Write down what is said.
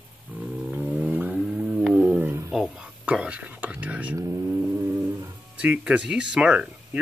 Oh my gosh, look at this. See, because he's smart.